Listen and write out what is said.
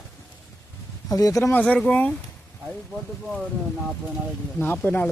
அது எத்தனை மாதம் இருக்கும்? அது போட்டு இப்போ ஒரு 40 நாளைக்கு. 40 நாள்.